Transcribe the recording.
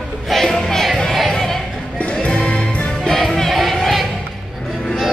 Hey, hey, hey. Hey, hey, hey.